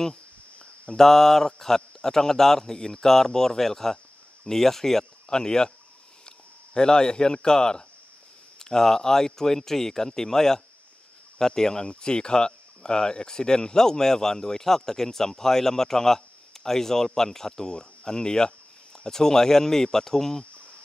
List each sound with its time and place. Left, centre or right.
0.9 s speech: centre